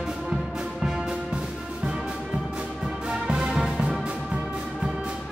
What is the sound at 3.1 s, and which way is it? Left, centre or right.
Music, centre.